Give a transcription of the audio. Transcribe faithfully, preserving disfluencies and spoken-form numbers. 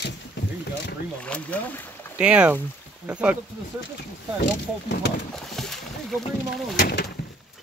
There you go. Bring him on. Let him go. Damn. When he comes up to the surface, just kind of don't pull too hard. There you go. Bring him on over.